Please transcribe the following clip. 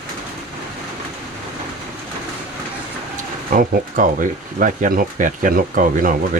เอา69ไปว่าเขียน68เขียน69พี่น้องว่าเป็น